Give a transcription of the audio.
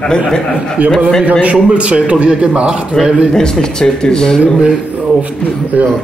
Ich habe nämlich einen Schummelzettel hier gemacht, weil ich, wenn es nicht Z ist. Weil ich mir oft, ja.